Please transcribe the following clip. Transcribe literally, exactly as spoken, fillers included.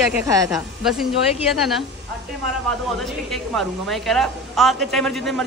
क्या क्या खाया था? बस इंजॉय किया था ना। आटे हमारा वादा होता है, केक मारूंगा मैं, कह रहा आके चाहे मैं जितने मर्जी।